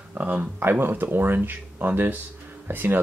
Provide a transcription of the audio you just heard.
I went with the orange on this. I seen